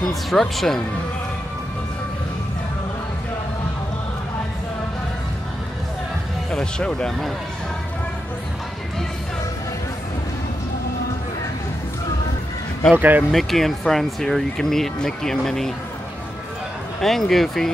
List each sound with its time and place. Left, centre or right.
0.1 s speech: centre
6.5 s speech: centre
12.9 s speech: right
13.3 s speech: centre
17.0 s speech: centre